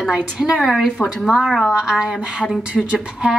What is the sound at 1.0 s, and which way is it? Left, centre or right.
Speech, left.